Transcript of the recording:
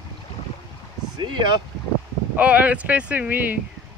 See ya. Oh, it's facing me.